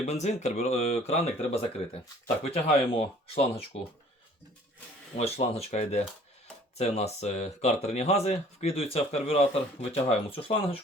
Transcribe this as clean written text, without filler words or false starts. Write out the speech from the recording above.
Бензин, краник треба закрити. Так, витягаємо шлангочку. Ось шлангочка йде. Це у нас картерні гази вкидаються в карбюратор. Витягаємо цю шлангочку.